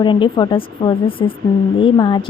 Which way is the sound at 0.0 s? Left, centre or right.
Centre.